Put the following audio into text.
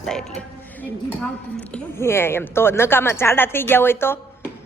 એટલે. હે, એમ તો નકામાં જાડા થઈ ગયા હોય તો.